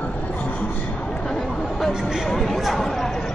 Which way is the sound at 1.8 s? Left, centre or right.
Centre.